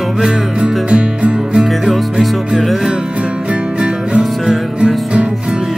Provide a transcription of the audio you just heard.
Verte, porque Dios me hizo quererte para hacerme sufrir.